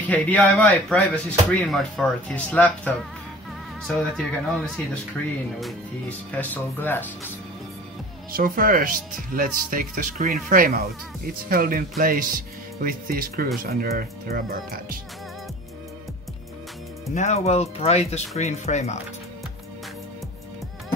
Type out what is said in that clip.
A DIY privacy screen mod for this laptop, so that you can only see the screen with these special glasses. So first, let's take the screen frame out. It's held in place with these screws under the rubber pads. Now we'll pry the screen frame out.